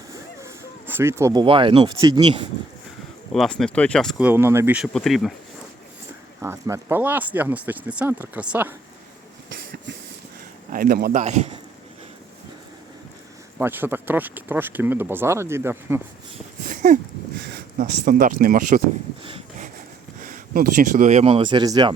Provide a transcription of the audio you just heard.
Світло буває, ну, в ці дні, власне, в той час, коли воно найбільше потрібно. А, Медпалас, діагностичний центр, краса. А йдемо далі. Бачу, що так трошки-трошки ми до базару дійдемо. Ну, у нас стандартний маршрут. Ну, точніше, до, я маю на увазі різдвяний.